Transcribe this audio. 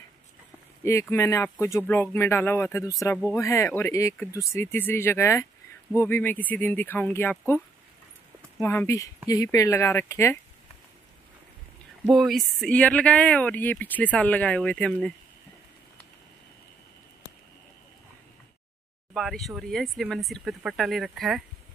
एक मैंने आपको जो ब्लॉग में डाला हुआ था दूसरा वो है, और एक दूसरी तीसरी जगह है, वो भी मैं किसी दिन दिखाऊंगी आपको। वहाँ भी यही पेड़ लगा रखे हैं, वो इस ईयर लगाए और ये पिछले साल लगाए हुए थे हमने। बारिश हो रही है इसलिए मैंने सिर पे दुपट्टा ले रखा है।